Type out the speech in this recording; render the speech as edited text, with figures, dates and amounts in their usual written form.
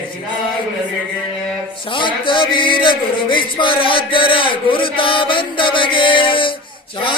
ಶಾಂತವೀರ ಗುರು ವಿಶ್ವರಾಧ್ಯರ ಗುರುತಾ ಬಂದ ಬಗೆ.